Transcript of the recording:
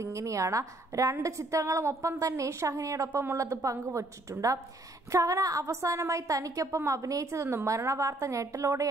ഇങ്ങനെയാണ്. രണ്ട് ചിത്രങ്ങളും ഒപ്പം തന്നെ ഷഹനയോടൊപ്പമുള്ളത് പങ്കുവച്ചിട്ടുണ്ട്. ഷഹന അവസാനമായി തനിക്കൊപ്പം അഭിനയിച്ചതെന്നും മരണവാർത്ത ഞെട്ടലോടെ.